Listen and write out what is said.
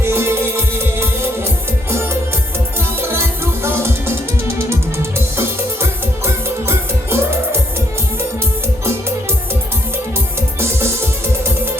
(no speech)